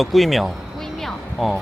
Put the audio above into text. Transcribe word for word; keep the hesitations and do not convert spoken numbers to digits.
꾸이미ao. 꾸이미ao. 어.